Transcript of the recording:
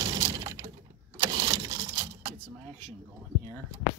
Get some action going here.